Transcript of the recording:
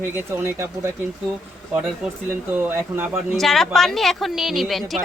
হয়ে গেছে। অনেক আপুরা কিন্তু অর্ডার করছিলেন, তো এখন আবার নিয়ে যারা পাননি এখন নিয়ে নেবেন, ঠিক।